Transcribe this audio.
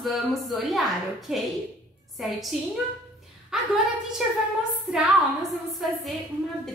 Vamos olhar, ok? Certinho? Agora a teacher vai mostrar, ó, nós vamos fazer uma